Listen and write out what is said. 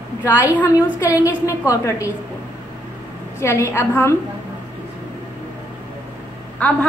Dry हम use करेंगे इसमें 1/4 टीस्पून। चलें अब हम।